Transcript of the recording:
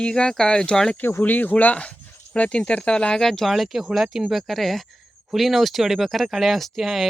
ಈಗ ಜೋಳಕ್ಕೆ ಹುಳ ತಿಂತಿರ್ತಾವಲ್ಲ, ಆಗ ಜೋಳಕ್ಕೆ ಹುಳ ತಿನ್ಬೇಕಾದ್ರೆ ಹುಳಿನ ಔಷಧಿ ಹೊಡಿಬೇಕಾದ್ರೆ ಕಳೆ ಔಷಧಿ.